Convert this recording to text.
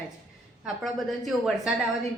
આપણા બધાને જેવો વરસાદ આવે.